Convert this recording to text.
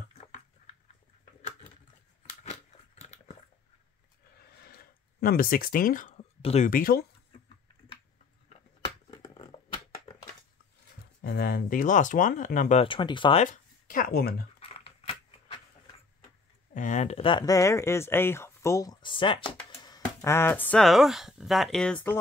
Number 16, Blue Beetle. And then the last one, number 25, Catwoman. And that there is a full set. So that is the